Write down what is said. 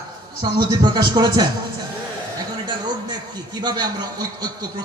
সংহতি প্রকাশ করেছেন? এখন এটা রোড ম্যাপ কি, কিভাবে আমরা ঐক্য?